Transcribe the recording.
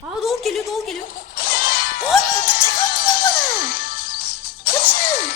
Aa, Doğu geliyor, Doğu geliyor. Abi, tek attılar bana. Kaçın.